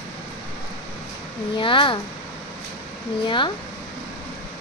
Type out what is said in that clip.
Mia, Mia.